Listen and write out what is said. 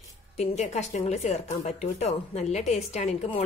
പിന്നെ കഷ്ണങ്ങൾ ചേർക്കാൻ പറ്റും കേട്ടോ. നല്ല ടേസ്റ്റാണ്. എനിക്ക്.